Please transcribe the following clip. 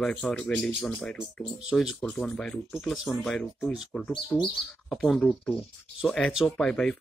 By 4 value is 1 by root 2. So is equal to 1 by root 2 plus 1 by root 2 is equal to 2 upon root 2. So h of pi by